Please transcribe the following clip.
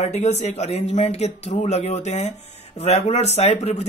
Particles एक arrangement के through लगे होते हैं। Regular shape.